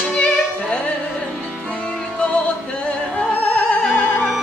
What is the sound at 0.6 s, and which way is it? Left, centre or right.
Music, left.